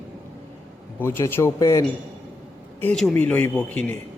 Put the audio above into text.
বুঝেছ উপেন, এ জমি লইব কিনে।